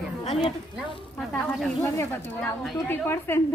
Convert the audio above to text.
ફટાફટી ભલે બધું આવું તૂટી પડશે ને.